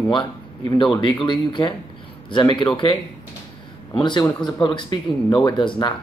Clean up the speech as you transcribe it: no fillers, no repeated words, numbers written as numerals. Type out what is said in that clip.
Want, even though legally you can? Does that make it okay? I'm going to say when it comes to public speaking, no, it does not.